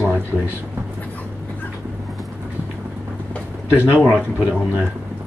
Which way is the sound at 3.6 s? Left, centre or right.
Right.